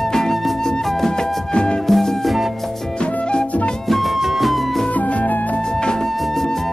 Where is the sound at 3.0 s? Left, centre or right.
Left.